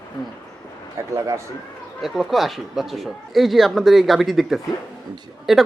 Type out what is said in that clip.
1,80,000। 1,80,000 বাচ্চা সহ। এই যে আপনাদের এই গাভীটি দেখতেছি, এটা।